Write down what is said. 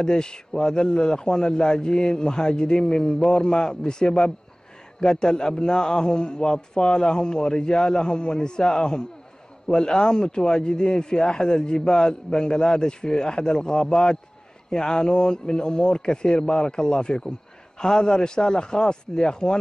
وهذول الأخوان اللاجئين مهاجرين من بورما بسبب قتل أبنائهم وأطفالهم ورجالهم ونسائهم، والآن متواجدين في أحد الجبال بنغلاديش في أحد الغابات، يعانون من أمور كثير. بارك الله فيكم. هذا رسالة خاص لأخوان.